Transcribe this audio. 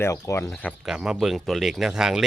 แล้วก่อนนะครับ ก็มาเบิ่งตัวเลขแนวทาง